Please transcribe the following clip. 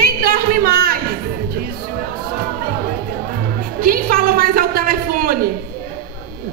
Quem dorme mais? Quem fala mais ao telefone?